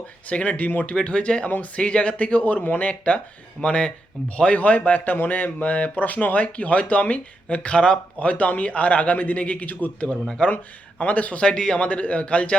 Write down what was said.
সেখানে ডিমোটিভেট হয়ে যায় এবং সেই জায়গা থেকে ওর মনে একটা মানে ভয় হয় বা একটা মনে প্রশ্ন হয় কি হয়তো আমি খারাপ, হয়তো আমি আর আগামী দিনে গিয়ে কিছু করতে পারবো না। কারণ আমাদের সোসাইটি, আমাদের কালচার।